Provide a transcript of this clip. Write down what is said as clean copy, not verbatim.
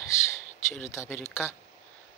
チュール食べるか。